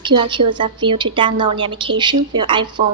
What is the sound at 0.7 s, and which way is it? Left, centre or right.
A woman's voice, centre.